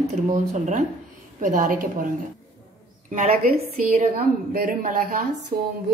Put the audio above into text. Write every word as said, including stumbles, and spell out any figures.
திரும்பவும் சொல்கிறேன். இப்போ இதை அரைக்க போகிறேங்க. மிளகு, சீரகம், வெறும் மிளகாய், சோம்பு.